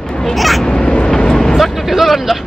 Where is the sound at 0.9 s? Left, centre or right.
Centre.